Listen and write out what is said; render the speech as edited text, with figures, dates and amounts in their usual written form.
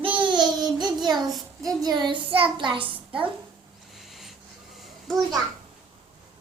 Bir yere gidiyoruz, gidiyoruz, yaklaştım. Burada.